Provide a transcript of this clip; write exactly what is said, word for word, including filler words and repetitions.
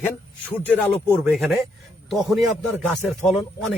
দেখেন সূর্যের আলো পড়বে এখানে, তখনই আপনার গাছের ফলন অনেক।